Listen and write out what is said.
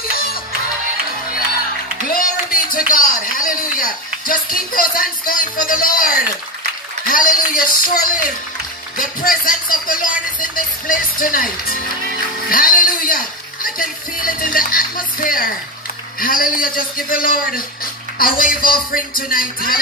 Glory be to God. Hallelujah. Just keep those hands going for the Lord. Hallelujah. Surely the presence of the Lord is in this place tonight. Hallelujah. I can feel it in the atmosphere. Hallelujah. Just give the Lord a wave offering tonight.